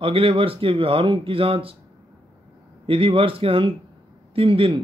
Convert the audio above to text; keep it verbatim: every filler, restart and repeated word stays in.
अगले वर्ष के व्यवहारों की जांच। यदि वर्ष के अंतिम दिन।